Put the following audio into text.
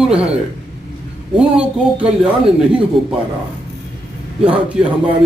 है, उन लोगों को कल्याण नहीं हो पा रहा। यहाँ की हमारी।